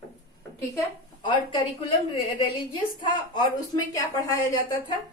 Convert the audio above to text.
ठीक है। और करिकुलम रिलीजियस था और उसमें क्या पढ़ाया जाता था?